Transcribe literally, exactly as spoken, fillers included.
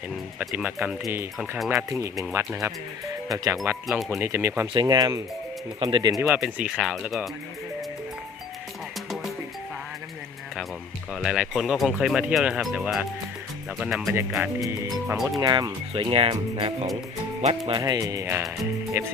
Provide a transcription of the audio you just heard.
เป็นประติมากรรมที่ค่อนข้างน่าทึ่งอีกหนึ่งวัดนะครับ นอกจากวัดร่องขุนนี้จะมีความสวยงาม มีความโดดเด่นที่ว่าเป็นสีขาวแล้วก็ วันนี้ก็จะเป็นแบบ ออกโทนสีฟ้าน้ำเงินนะครับ ครับผมก็หลาย ๆ คนก็คงเคยมาเที่ยวนะครับ แต่ว่า เราก็นำบรรยากาศที่ความงดงามสวยงามนะครับของวัดมาให้อ่า เอฟ ซี.